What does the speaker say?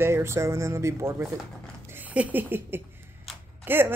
Day or so, and then they'll be bored with it. Get.